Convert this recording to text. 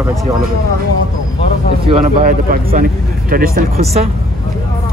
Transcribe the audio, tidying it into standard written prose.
Actually, all of it. If you want to buy the Pakistani traditional khussa.